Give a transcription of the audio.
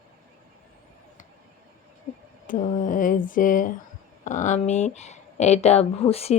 তো এই যে আমি এটা ভুসি।